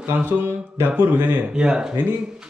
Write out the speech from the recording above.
Langsung dapur biasanya ya? Iya. Nah, ini.